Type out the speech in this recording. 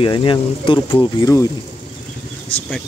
Ya, ini yang turbo biru ini. Spek.